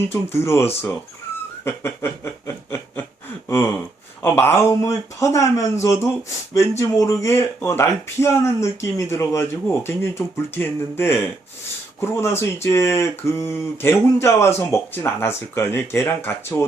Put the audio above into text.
좀 더러웠어. 마음을 편하면서도 왠지 모르게 날 피하는 느낌이 들어가지고 굉장히 좀 불쾌했는데, 그러고 나서 이제 그 걔 혼자 와서 먹진 않았을 거 아니에요. 걔랑 같이.